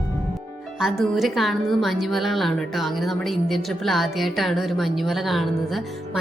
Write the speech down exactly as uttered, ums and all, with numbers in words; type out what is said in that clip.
ആ ദൂരെ കാണുന്നത് മഞ്ഞുമലകളാണ് കേട്ടോ. അങ്ങനെ നമ്മുടെ ഇന്ത്യൻ ട്രിപ്പിൽ ആദ്യമായിട്ടാണ് ഒരു മഞ്ഞുമല കാണുന്നത്.